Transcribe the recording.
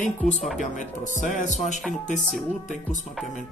Tem curso de mapeamento de processo, acho que no TCU tem curso de mapeamento.